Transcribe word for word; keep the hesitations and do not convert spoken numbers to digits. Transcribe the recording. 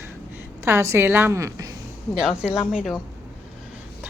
ทาเซรั่ม เดี๋ยวเอาเซรั่มให้ดู